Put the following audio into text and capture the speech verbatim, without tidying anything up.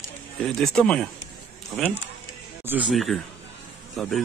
Ele é desse tamanho, tá vendo? Os sneakers. Tá bem.